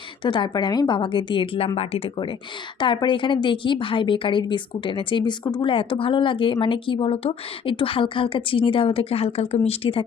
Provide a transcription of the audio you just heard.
তো তারপরে আমি বাবাকে দিয়ে দিলাম বাটিতে করে। তারপরে এখানে দেখি ভাই বেকারির বিস্কুট এনেছে। এই বিস্কুটগুলো এত ভালো লাগে, মানে কি বলতো, একটু হালকা হালকা চিনি দেওয়া থাকে, হালকা হালকা মিষ্টি থাকে।